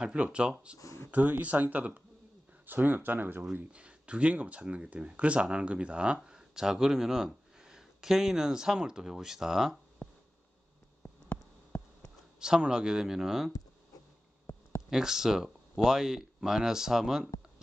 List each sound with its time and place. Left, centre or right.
0.0 s speech: centre
1.1 s speech: right
3.7 s speech: centre
12.4 s speech: centre
14.5 s a sound: left
14.9 s speech: centre